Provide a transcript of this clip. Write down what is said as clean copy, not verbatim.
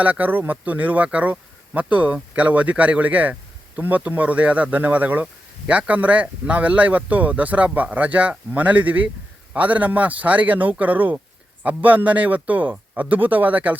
ಚಾಲಕರು ಮತ್ತು ನಿರ್ವಾಹಕರು ಮತ್ತು ಕೆಲವು ಅಧಿಕಾರಿಗಳಿಗೆ ತುಂಬ ತುಂಬ ಹೃದಯದ ಧನ್ಯವಾದಗಳು. ಯಾಕಂದರೆ ನಾವೆಲ್ಲ ಇವತ್ತು ದಸರಾ ಹಬ್ಬ ರಜಾ ಮನೇಲಿದ್ದೀವಿ. ಆದರೆ ನಮ್ಮ ಸಾರಿಗೆ ನೌಕರರು ಹಬ್ಬ ಅಂದನೇ ಇವತ್ತು ಅದ್ಭುತವಾದ ಕೆಲಸ.